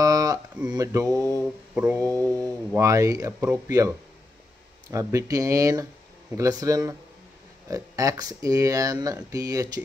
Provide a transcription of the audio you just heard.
Cocamidopropyl betaine, glycerin, XANTHAN.